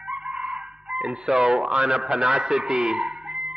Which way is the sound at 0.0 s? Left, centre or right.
Centre.